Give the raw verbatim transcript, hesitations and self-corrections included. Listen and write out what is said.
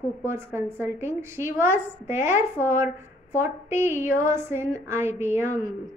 Coopers Consulting. She was there for forty years in I B M.